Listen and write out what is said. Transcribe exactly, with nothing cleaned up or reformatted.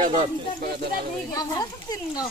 ধর।